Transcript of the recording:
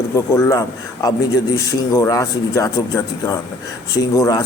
করলাম। আপনি যদি সিংহ রাশির জাতক জাতিকা হন, সিংহ রাশি।